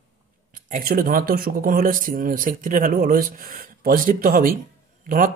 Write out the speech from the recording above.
Actually ধনাত্মক সূক্ষ্মকোণ হলে সেক থিটার value always positive তো হবেই, ধনাত্মক।